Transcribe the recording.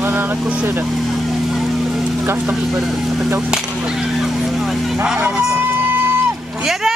Ale daleko jede. Ukáž tam tu barvu. A tak já už Jede!